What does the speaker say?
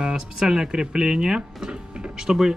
Специальное крепление, чтобы